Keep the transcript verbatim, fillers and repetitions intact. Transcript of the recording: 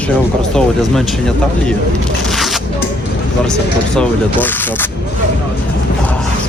Що я використовую для зменшення талії. Зараз я використовую для того, щоб.